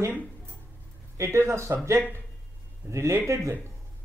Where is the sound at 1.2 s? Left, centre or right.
Right.